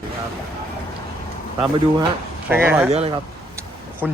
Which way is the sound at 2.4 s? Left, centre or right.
Centre.